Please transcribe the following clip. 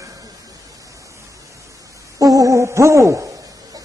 အိုး ဘိုးဘိုး။